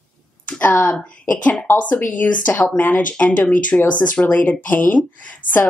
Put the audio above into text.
It can also be used to help manage endometriosis-related pain. So